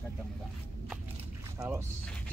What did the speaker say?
Kalau.